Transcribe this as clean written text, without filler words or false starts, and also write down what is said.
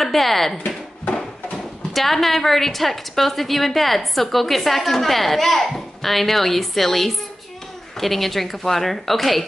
Of bed. Dad and I have already tucked both of you in bed, so go get back in bed. I know, you sillies. Getting a drink of water. Okay.